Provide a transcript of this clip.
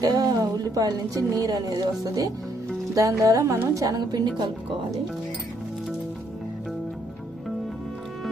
ఉల్లిపాయల నుంచి నీరు అనేది వస్తుంది. దాని ద్వారా మనం శనగపిండి కలుపుకోవాలి.